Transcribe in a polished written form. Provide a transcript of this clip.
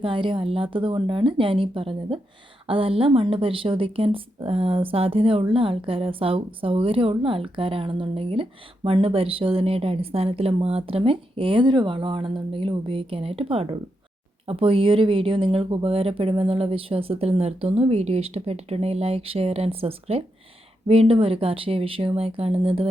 കാര്യമല്ലാത്തത് കൊണ്ടാണ് ഞാനീ പറഞ്ഞത്. അതല്ല, മണ്ണ് പരിശോധിക്കാൻ സാധ്യതയുള്ള ആൾക്കാർ, സൗകര്യമുള്ള ആൾക്കാരാണെന്നുണ്ടെങ്കിൽ മണ്ണ് പരിശോധനയുടെ അടിസ്ഥാനത്തിൽ മാത്രമേ ഏതൊരു വളമാണെന്നുണ്ടെങ്കിലും ഉപയോഗിക്കാനായിട്ട് പാടുള്ളൂ. അപ്പോൾ ഈ ഒരു വീഡിയോ നിങ്ങൾക്ക് ഉപകാരപ്പെടുമെന്നുള്ള വിശ്വാസത്തിൽ നിർത്തുന്നു. വീഡിയോ ഇഷ്ടപ്പെട്ടിട്ടുണ്ടെങ്കിൽ like, share and subscribe. വീണ്ടും ഒരു കാർഷിക വിഷയവുമായി കാണുന്നത്.